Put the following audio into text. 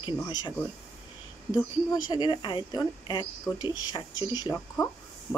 মহাসাগর। দক্ষিণ মহাসাগরের আয়তন 1,47,00,000।